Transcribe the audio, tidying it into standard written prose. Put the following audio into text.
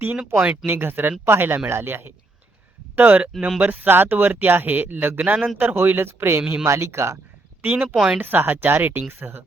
3 पॉईंटने घसरण पाहायला मिळाली आहे. तर नंबर 7वरती आहे लग्नानंतर होईलच प्रेम ही मालिका 3.6च्या रेटिंगसह.